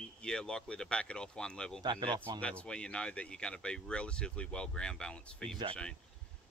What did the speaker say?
You're likely to back it off one level. Back it off one level. That's when you know that you're going to be relatively well ground balanced for your machine.